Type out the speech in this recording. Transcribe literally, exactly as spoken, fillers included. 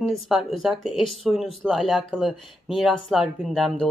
Var. Özellikle eş soyunuzla alakalı miraslar gündemde.